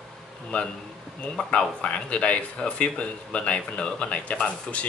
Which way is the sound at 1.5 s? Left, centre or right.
Left.